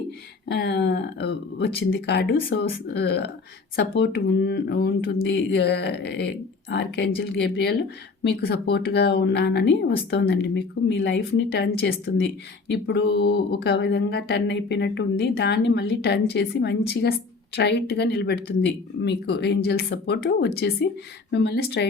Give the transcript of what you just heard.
వచ్చింది card. So support ఉంటుంది. Archangel Gabriel మీకు సపోర్ట్గా ఉన్నానని వస్తుందండి. మీకు మీ లైఫ్ని టర్న్ చేస్తుంది. ఇప్పుడు ఒక విధంగా టర్న్ అయిపోయినట్టు ఉంది, దాన్ని మళ్ళీ టర్న్ చేసి మంచిగా స్ట్రైట్గా నిలబెడుతుంది. మీకు ఏంజల్ సపోర్ట్ వచ్చేసి మిమ్మల్ని స్ట్రైట్.